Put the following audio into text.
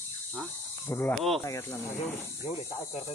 हा? बुरला. हो. घेतला. घेऊ दे, काय करताय?